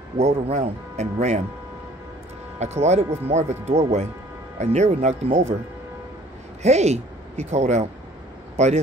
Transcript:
whirled around, and ran. I collided with Marv at the doorway. I nearly knocked him over. "Hey!" he called out. By then,